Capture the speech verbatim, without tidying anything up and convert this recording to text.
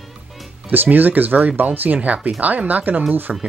This music is very bouncy and happy. I am not gonna move from here.